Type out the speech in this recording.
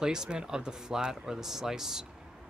Placement of the flat or the slice.